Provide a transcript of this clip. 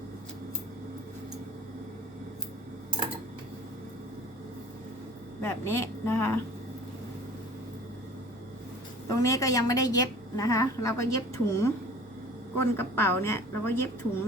แบบนี้นะคะ ตรงนี้ก็ยังไม่ได้เย็บนะคะ เราก็เย็บถุง ก้นกระเป๋าเนี่ย เราก็เย็บถุง